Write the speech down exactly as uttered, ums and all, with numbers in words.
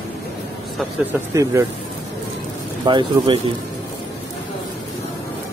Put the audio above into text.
सबसे सस्ती ब्रेड बाईस रुपए की।